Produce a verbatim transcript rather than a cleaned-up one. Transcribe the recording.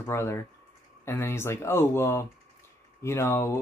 Brother. And then he's like, oh, well, you know,